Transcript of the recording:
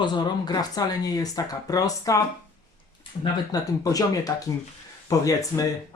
Pozorom gra wcale nie jest taka prosta. Nawet na tym poziomie takim, powiedzmy,